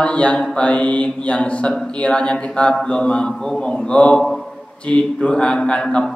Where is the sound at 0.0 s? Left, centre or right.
Left.